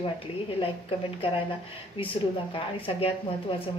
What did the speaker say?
वाटली हे like comment करायला विसरू नका. आणि सगळ्यात महत्त्वाचं.